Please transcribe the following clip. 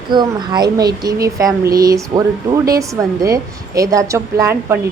Hi my TV families. ஒரு 2 days வந்து ஏதாச்சும் பிளான் பண்ணி.